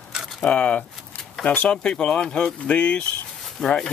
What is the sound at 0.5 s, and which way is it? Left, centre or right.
Speech, left.